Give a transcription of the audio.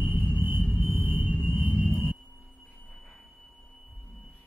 (no speech)